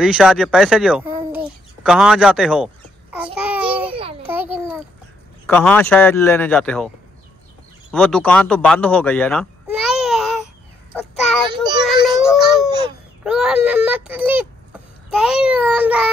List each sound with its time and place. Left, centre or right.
0.0 s speech: centre
3.3 s babbling: centre
3.9 s babbling: centre
5.5 s speech: centre
7.9 s a sound: centre
11.8 s music: centre
12.4 s baby cry: centre
13.2 s a sound: centre
15.0 s speech: centre